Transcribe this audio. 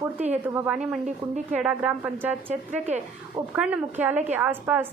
पूर्ति हेतु भवानी मंडी कुंडीखेड़ा ग्राम पंचायत क्षेत्र के उपखंड मुख्यालय के आसपास।